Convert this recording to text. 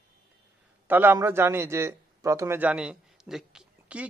তাহলে আমরা জানি যে প্রথমে জানি যে কি।